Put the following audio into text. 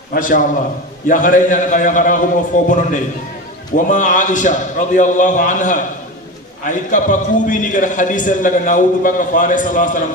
Masha Allah. Yaxare ɲan xa yaxara xumo fo bononde. Wa ma Aisha radiyallahu anha. Ay kappa kubi ni gara hadise laga na wutu baka fare sallallahu alaihi wasallam.